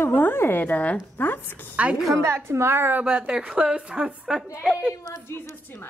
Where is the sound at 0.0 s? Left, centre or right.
Left.